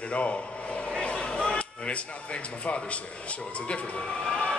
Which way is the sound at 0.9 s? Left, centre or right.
Left.